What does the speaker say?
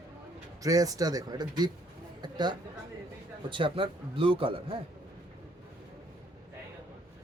ড্রেসটা দেখুন, এটা ডিপ একটা হচ্ছে আপনার ব্লু কালার, হ্যাঁ।